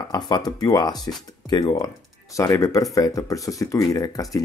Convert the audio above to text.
Ha fatto più assist che gol. Sarebbe perfetto per sostituire Castillejo.